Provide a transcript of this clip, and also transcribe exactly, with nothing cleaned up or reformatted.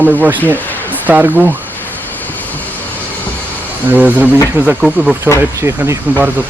Mamy właśnie z targu. E, Zrobiliśmy zakupy, bo wczoraj przyjechaliśmy bardzo.